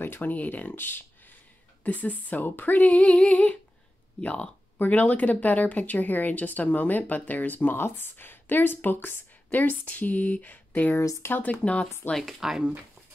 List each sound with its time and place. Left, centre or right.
0.0 s speech: left
1.8 s speech: left
12.3 s speech: centre